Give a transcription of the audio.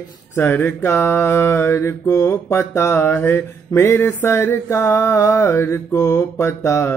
सरकार को पता है, मेरे सरकार को पता।